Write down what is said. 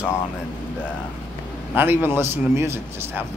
On and not even listen to music, just have the